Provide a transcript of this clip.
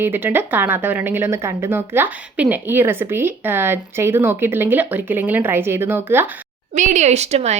ചെയ്തിട്ടുണ്ട്. കാണാത്തവരുണ്ടെങ്കിൽ ഒന്ന് കണ്ടു നോക്കുക. പിന്നെ ഈ റെസിപ്പി ചെയ്ത് നോക്കിയിട്ടില്ലെങ്കിൽ ഒരിക്കലെങ്കിലും ട്രൈ ചെയ്ത് നോക്കുക. വീഡിയോ ഇഷ്ടമായി.